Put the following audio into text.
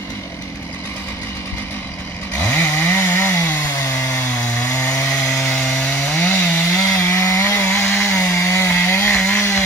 (no speech)